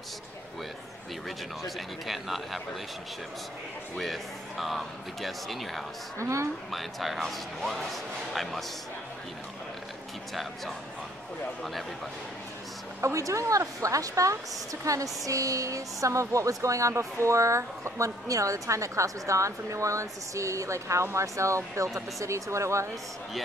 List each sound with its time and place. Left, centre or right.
1.8 s speech: centre
3.9 s speech: centre
6.1 s a woman's voice: right
6.7 s speech: centre
13.0 s a woman's voice: right